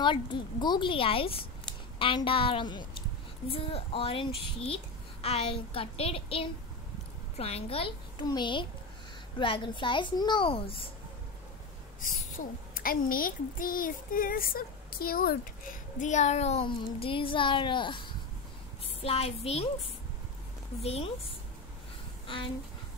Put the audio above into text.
Not googly eyes, and this is orange sheet. I'll cut it in triangle to make dragonfly's nose. So I make these. These are so cute. These are fly wings, and.